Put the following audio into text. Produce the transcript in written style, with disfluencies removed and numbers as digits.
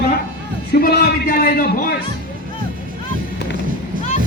ಶುಭಲಾ ವಿದ್ಯಾಲಯದ ಬಾಯ್ಸ್.